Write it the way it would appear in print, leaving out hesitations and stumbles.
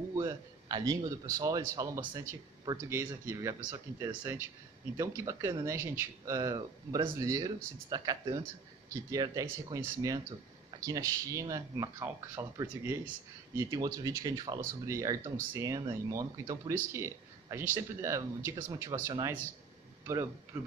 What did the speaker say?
Rua, a língua do pessoal, eles falam bastante português aqui, já pensou que interessante? Então que bacana, né, gente? Um brasileiro se destacar tanto que ter até esse reconhecimento aqui na China, em Macau, que fala português, e tem outro vídeo que a gente fala sobre Ayrton Senna em Mônaco. Então por isso que a gente sempre dá dicas motivacionais para o